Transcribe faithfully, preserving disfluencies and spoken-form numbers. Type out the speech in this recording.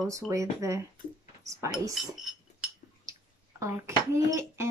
With the spice. Okay.